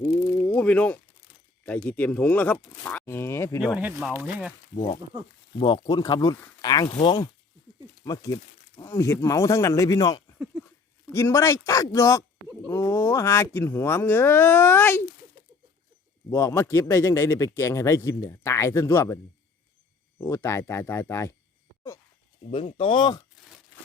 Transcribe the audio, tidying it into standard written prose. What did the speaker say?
โอ้พี่น้องไก่ขี้เตรียมถุงแล้วครับแหมพี่น้อง นี่มันเห็ดเหมาใช่ไหม บอกคนขับรถอ่างทอง มาเก็บเห็ดเหมาทั้งนั้นเลยพี่น้อง กินบ่ได้จักดอก โอ้หากินหัวมงเอ้ยบอกมาเก็บได้จังไดนี่ไปแกงให้ไผกินเนี่ยตายซะตัวบัดนี้โอ้ตายตายตายตายเบิ่งโต